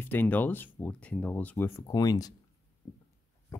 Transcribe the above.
$15 for $10 worth of coins.